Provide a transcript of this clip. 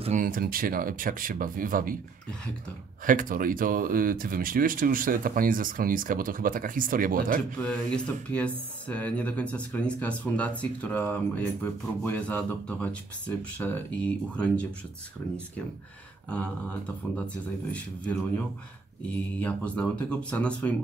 Ten psiak się wabi? Hektor. Hektor. I to ty wymyśliłeś, czy już ta pani ze schroniska? Bo to chyba taka historia była, znaczy, tak? Jest to pies nie do końca schroniska, a z fundacji, która jakby próbuje zaadoptować psy i uchronić je przed schroniskiem. A ta fundacja znajduje się w Wieluniu. I ja poznałem tego psa na swoim